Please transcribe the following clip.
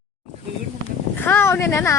ข้าวเนี่ยนะนะ